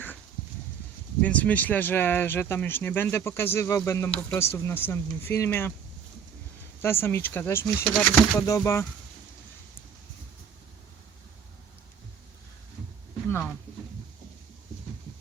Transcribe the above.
Więc myślę, że tam już nie będę pokazywał, będą po prostu w następnym filmie. Ta samiczka też mi się bardzo podoba. No.